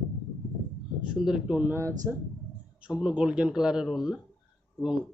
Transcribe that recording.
সুন্দর একটি ওড়না আছে, সম্পূর্ণ গোল্ডেন কালারের ওড়না এবং।